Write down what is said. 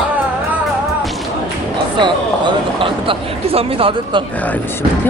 아싸, 다 됐다, 다 됐다. 선미 다 됐다. 야, 이거 씨발.